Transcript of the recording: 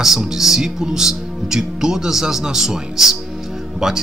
Façam discípulos de todas as nações,